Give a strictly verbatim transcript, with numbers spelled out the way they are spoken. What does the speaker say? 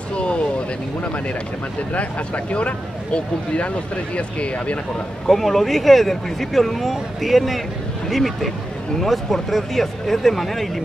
De ninguna manera. ¿Y se mantendrá hasta qué hora o cumplirán los tres días que habían acordado? Como lo dije desde el principio, no tiene límite, no es por tres días, es de manera ilimitada.